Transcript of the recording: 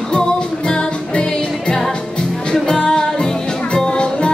Ho maminka chválí.